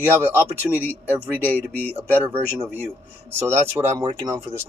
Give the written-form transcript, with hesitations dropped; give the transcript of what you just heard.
You have an opportunity every day to be a better version of you. So that's what I'm working on for this.